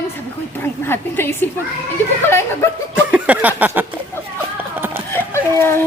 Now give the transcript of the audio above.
Sabi ko, i-prank natin. Naisipan. Hindi ko kalain na gano'n. Kaya.